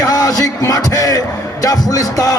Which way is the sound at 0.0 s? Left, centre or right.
Left.